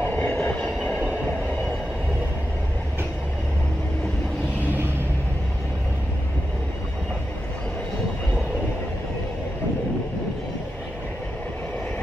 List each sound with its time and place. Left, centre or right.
0.0 s train: left